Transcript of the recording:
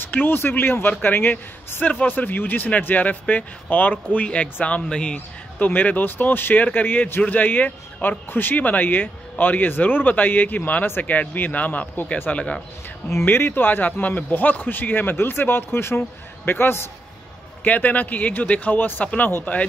Exclusively हम work करेंगे सिर्फ और सिर्फ UGC net JRF पे, और कोई एग्जाम नहीं। तो मेरे दोस्तों शेयर करिए, जुड़ जाइए और खुशी मनाइए, और ये ज़रूर बताइए कि मानस एकेडमी नाम आपको कैसा लगा। मेरी तो आज आत्मा में बहुत खुशी है, मैं दिल से बहुत खुश हूँ, because कहते हैं ना कि एक जो देखा हुआ सपना होता है।